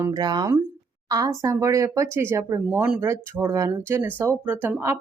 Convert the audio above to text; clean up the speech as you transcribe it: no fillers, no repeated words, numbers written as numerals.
રામ. આ સાંભળ્યા પછી જ આપણે મૌન વ્રત છોડવાનું છે ને સૌ પ્રથમ.